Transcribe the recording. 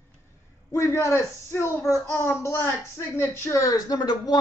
We've got a silver on black signatures, number to